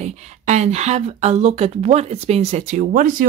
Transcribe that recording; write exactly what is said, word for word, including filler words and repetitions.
And have a look at what it's being said to you. What is your